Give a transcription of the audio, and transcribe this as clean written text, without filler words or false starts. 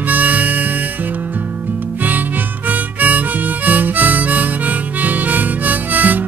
(no speech)